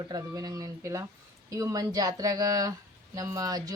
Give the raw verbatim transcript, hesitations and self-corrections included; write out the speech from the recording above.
ಅದು ಭೀ ನಂಗೆ ನೆನಪಿಲ್ಲ. ಇವು ಮನ್ ಜಾತ್ರೆಗ ನಮ್ಮ ಅಜ್ಜಿ.